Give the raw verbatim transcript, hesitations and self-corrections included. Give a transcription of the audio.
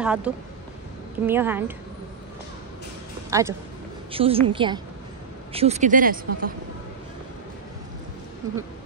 हाथ दो, give me your hand. आ जाओ, शूज़ ढूंढ के आए। शूज़ किधर है अस्मा का?